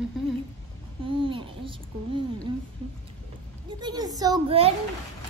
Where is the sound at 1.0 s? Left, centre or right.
Centre.